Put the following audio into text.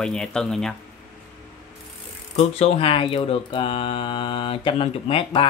Quay nhẹ tân rồi nha. Cước số 2 vô được 150m, 3.